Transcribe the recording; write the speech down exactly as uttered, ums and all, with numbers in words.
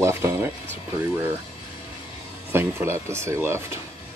Left on it. It's a pretty rare thing for that to say left.